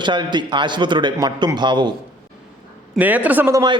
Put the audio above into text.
Speciality ആശുപത്രിയുടെ മട്ടും ഭാവവും. നേത്രസംബന്ധമായ.